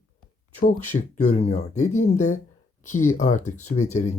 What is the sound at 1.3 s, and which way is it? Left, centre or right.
Speech, left.